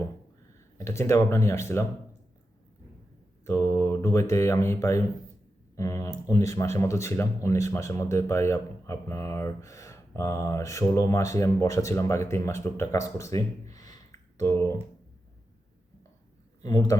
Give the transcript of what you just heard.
একটা চিন্তা ভাবনা নিয়ে আসছিলাম। তো দুবাইতে আমি প্রায় 19 মাসের মতো ছিলাম। 19 মাসের মধ্যে প্রায় আপনার 16 মাসই আমি বসা ছিলাম, বাকি 3 মাস টুকটাক কাজ করছি। তো মূলত।